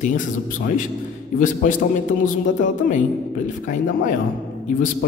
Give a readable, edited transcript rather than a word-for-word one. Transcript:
Tem essas opções. E você pode estar aumentando o zoom da tela também, para ele ficar ainda maior. E você pode